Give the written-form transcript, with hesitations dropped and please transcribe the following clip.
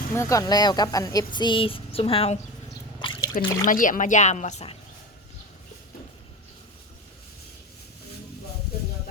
เมือก่อนแล้วกับอัน FC ซุมเฮา เพิ่นมาเยี่ยมมายามว่าซะ